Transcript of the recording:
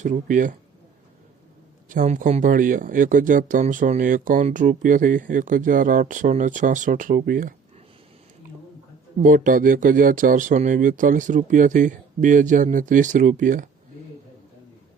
રૂપિયા. જામખંભાળિયા 1351 રૂપિયાથી 1866 રૂપિયા. બોટાદ 1442 રૂપિયાથી 2030 રૂપિયા.